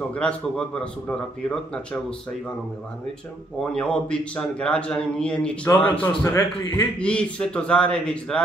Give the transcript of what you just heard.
Gradskog odbora Subnora Pirot na čelu sa Ivanom Jovanovićem. On je običan građanin, nije ni član. Dobro, to ste rekli i? I Svetozarević.